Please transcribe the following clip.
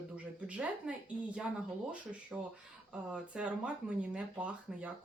Дуже бюджетне, і я наголошую, що цей аромат мені не пахне як